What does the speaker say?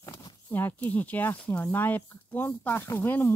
E aqui, gente, é assim, ó. Na época, quando tá chovendo